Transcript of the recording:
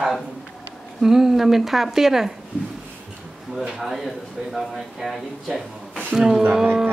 នៅមានថើបទៀតហ៎ មើលហើយទៅពេលដល់ថ្ងៃការយើងចេះមក អូ។